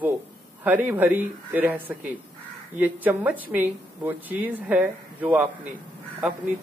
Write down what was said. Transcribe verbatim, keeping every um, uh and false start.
वो हरी भरी रह सके। ये चम्मच में वो चीज है जो आपने अपनी।